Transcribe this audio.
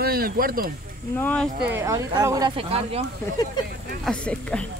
En el cuarto. No, ahorita lo voy a ir a secar yo. A secar.